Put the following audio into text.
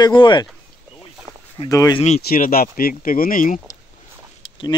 Pegou, Hélio? Dois, mentira da pega, pegou nenhum. Que nem